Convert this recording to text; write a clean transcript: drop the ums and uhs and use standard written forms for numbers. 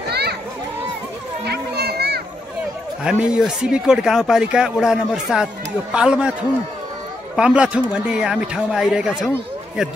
हामी यो सिमीकोट गाउँपालिका वडा नम्बर 7 यो पाल्माथुङ पाम्लाथुङ भन्ने यहाँ हामी ठाउँमा आइरहेका छौँ। यहाँ।